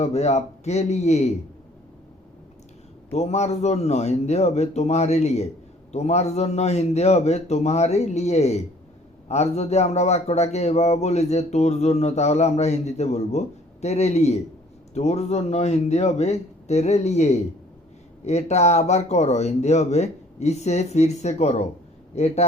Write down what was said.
হবে আপকে লিয়ে। তোমার জন্য হিন্দি হবে তোমারে লিয়ে। তোমার জন্য হিন্দি হবে তোমারে লিয়ে। আর যদি আমরা বাক্যটাকে এভাবে বলি যে তোর জন্য, তাহলে আমরা হিন্দিতে বলবো তেরে লিয়ে। তোর জন্য হিন্দি হবে তেরে লিয়ে। এটা আবার করো, হিন্দি হবে ইসে ফিরসে করো। এটা।